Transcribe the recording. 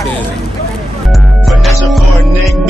Vanessa for a neck.